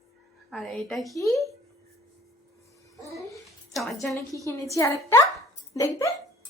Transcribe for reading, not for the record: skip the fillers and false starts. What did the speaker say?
আর এটা কি তোমার জন্য কি কিনেছি আরেকটা দেখবে?